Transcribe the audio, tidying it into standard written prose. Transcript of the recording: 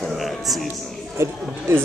From that season. Is